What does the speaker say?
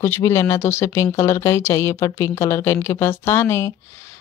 कुछ भी लेना तो उसे पिंक कलर का ही चाहिए, पर पिंक कलर का इनके पास था नहीं।